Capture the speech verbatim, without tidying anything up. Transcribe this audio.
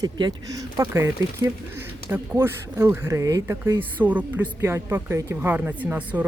п'ять пакетиків. Також Earl Grey такий сорок плюс п'ять пакетів, гарна ціна сорок.